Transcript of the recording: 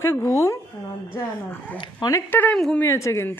ঘুম অনেকটা টাইম ঘুমিয়েছে কিন্তু।